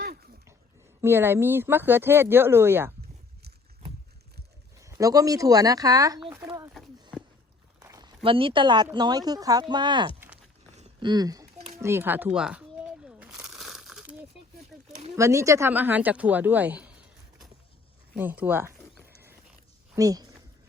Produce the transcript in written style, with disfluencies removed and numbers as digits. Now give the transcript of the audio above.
มีอะไรมีมะเขือเทศเยอะเลยอ่ะ แล้วก็มีถั่วนะคะ วันนี้ตลาดน้อยคึกคักมาก นี่ค่ะถั่ว วันนี้จะทำอาหารจากถั่วด้วย นี่ถั่ว นี่